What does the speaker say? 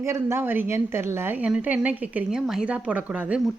எங்கேருந்து தான் வரீங்கன்னு தெரில. என்கிட்ட என்ன கேட்குறீங்க? மைதா போடக்கூடாது.